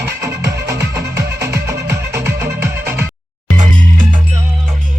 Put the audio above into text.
(no speech)